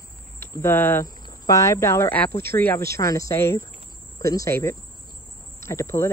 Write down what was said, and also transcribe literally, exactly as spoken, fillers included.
The five dollar apple tree I was trying to save, couldn't save it. I had to pull it